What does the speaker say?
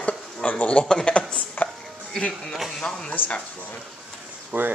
On the lawn outside. No, not on this house lawn. Where?